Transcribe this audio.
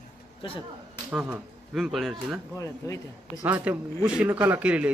कसं? हां हां, पिंपळनेरची ना? भोळ्यात होय त्या. हां, त्या उशीनं कला केलेली आहे.